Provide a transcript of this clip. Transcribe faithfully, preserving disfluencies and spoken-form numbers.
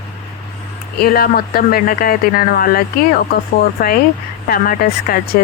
ఇలా మొత్తం బెండకాయ తినని వాళ్ళకి ఒక four five tomatoes cut చేసి.